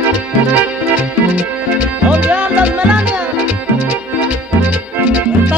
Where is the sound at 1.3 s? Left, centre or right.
Right.